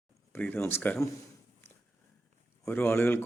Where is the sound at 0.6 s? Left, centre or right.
Left.